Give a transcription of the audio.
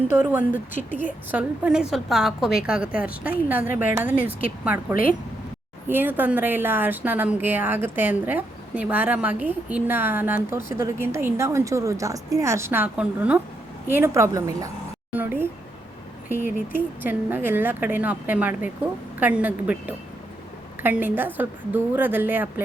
ಅಂಥವ್ರು ಒಂದು ಚಿಟಿಕೆ ಸ್ವಲ್ಪನೇ ಸ್ವಲ್ಪ ಹಾಕ್ಕೋಬೇಕಾಗುತ್ತೆ ಅರಿಶಿನ. ಇಲ್ಲಾಂದರೆ ಬೇಡ ಅಂದರೆ ನೀವು ಸ್ಕಿಪ್ ಮಾಡ್ಕೊಳ್ಳಿ, ಏನು ತೊಂದರೆ ಇಲ್ಲ. ಅರಿಶಿನ ನಮಗೆ ಆಗುತ್ತೆ ಅಂದರೆ ನೀವು ಆರಾಮಾಗಿ ಇನ್ನು ನಾನು ತೋರಿಸಿದ್ರಕ್ಕಿಂತ ಇನ್ನೂ ಒಂಚೂರು ಜಾಸ್ತಿನೇ ಅರಿಶಿನ ಹಾಕ್ಕೊಂಡ್ರು ಏನೂ ಪ್ರಾಬ್ಲಮ್ ಇಲ್ಲ. ನೋಡಿ, ಈ ರೀತಿ ಚೆನ್ನಾಗಿ ಎಲ್ಲ ಕಡೆಯೂ ಅಪ್ಲೈ ಮಾಡಬೇಕು. ಕಣ್ಣಿಗೆ ಬಿಟ್ಟು, ಕಣ್ಣಿಂದ ಸ್ವಲ್ಪ ದೂರದಲ್ಲೇ ಅಪ್ಲೈ.